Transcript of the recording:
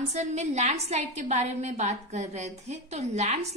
Answer में landslide के बारे में बात कर रहे थे, तो लैंडस्लाइड।